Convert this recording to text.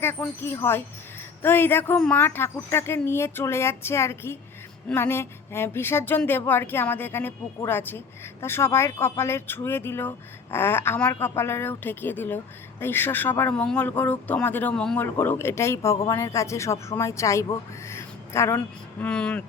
এখন কি হয়। তো এই দেখো মা ঠাকুরটাকে নিয়ে চলে যাচ্ছে আর কি, মানে বিসর্জন দেবো আর কি। আমাদের এখানে পুকুর আছে, তা সবাইয়ের কপালে ছুঁয়ে দিল, আমার কপালেরও ঠেকিয়ে দিল। তা ঈশ্বর সবার মঙ্গল করুক, তোমাদেরও মঙ্গল করুক, এটাই ভগবানের কাছে সবসময় চাইবো। কারণ।